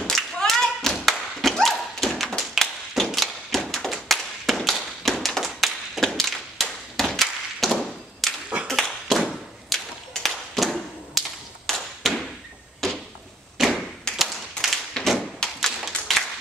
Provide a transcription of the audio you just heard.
What?